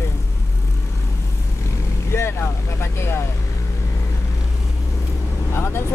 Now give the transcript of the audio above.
Biyen nah, pepeke kae. Ngoten.